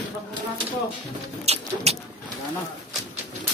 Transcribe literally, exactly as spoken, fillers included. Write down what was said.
Wala na.